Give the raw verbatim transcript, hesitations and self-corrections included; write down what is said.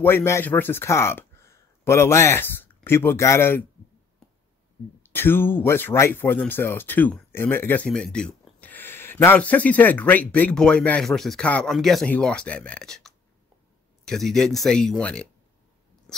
Boy match versus Cobb. But alas, people gotta do what's right for themselves. Two. I guess he meant do. Now, since he said great big boy match versus Cobb, I'm guessing he lost that match. 'Cause he didn't say he won it.